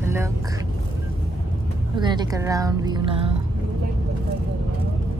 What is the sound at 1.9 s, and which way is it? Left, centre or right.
Speech, centre.